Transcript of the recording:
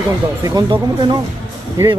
Contó, sí contó, ¿cómo que no? Mire.